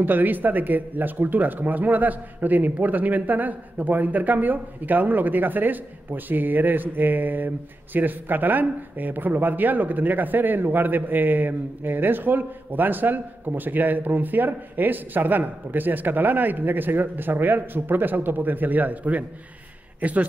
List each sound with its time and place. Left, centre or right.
0.0 s speech: right